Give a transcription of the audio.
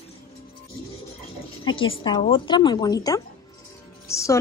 Aquí está otra muy bonita. Solo